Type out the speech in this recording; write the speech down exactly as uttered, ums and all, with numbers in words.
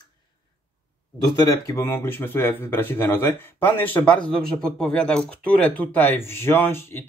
Do torebki, bo mogliśmy sobie wybrać jeden rodzaj. Pan jeszcze bardzo dobrze podpowiadał, które tutaj wziąć i